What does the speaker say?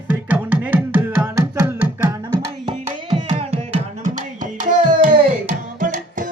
Gown நெறிந்து ஆளும் சொல்லும் காணம்மையிலே, அழகானம்மையிலே. காவலுக்கு.